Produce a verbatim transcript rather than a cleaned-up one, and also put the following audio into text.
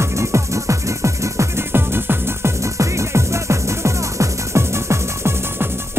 Biggity bop, biggity, biggity, biggity bop. D J Fergus coming up.